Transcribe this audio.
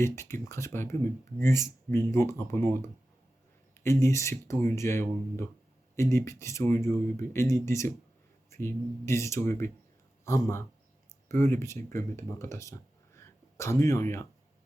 Reytingim kaç para biliyor musun? 100 milyon abone oldu. En iyi sirkte oyuncuya oyundu. En iyi bir dizi oyuncu oyuncu. En iyi dizi film dizisi oyuncu. Ama böyle bir şey görmedim arkadaşlar. Kanıyor ya.